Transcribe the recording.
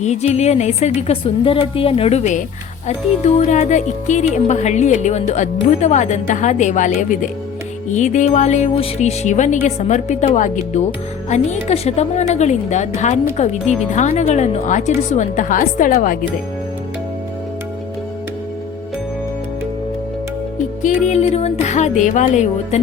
ಈ ಜಿಲ್ಲೆಯ ನೈಸರ್ಗಿಕ ಸುಂದರತೆಯ ನಡುವೆ ಅತಿ ದೂರಾದ ಇಕ್ಕೇರಿ ಎಂಬ ಹಳ್ಳಿಯಲ್ಲಿ ಒಂದು ಅದ್ಭುತವಾದಂತಹ ದೇವಾಲಯವಿದೆ. ಈ ದೇವಾಲಯವು ಶ್ರೀ ಶಿವನಿಗೆ ಸಮರ್ಪಿತವಾಗಿದ್ದು ಅನೇಕ ಶತಮಾನಗಳಿಂದ ಧಾರ್ಮಿಕ ವಿಧಿವಿಧಾನಗಳನ್ನು ಆಚರಿಸುವಂತಹ ಸ್ಥಳವಾಗಿದೆ. ಇಕ್ಕೇರಿಯಲ್ಲಿರುವಂತಹ ದೇವಾಲಯವು ತನ್ನ